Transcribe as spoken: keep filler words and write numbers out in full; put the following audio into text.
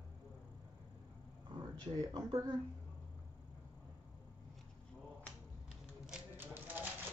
R J Umberger.